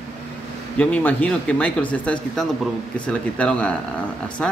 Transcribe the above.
Yo me imagino que Michael se está desquitando porque se la quitaron a Sara.